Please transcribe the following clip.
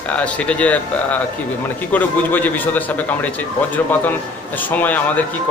সেটা যে কি মানে কী করে বুঝবো যে বিষধর সাপে কামড়েছে, বজ্রপাতন সময় আমাদের কি।